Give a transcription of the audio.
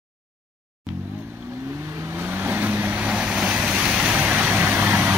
(no speech)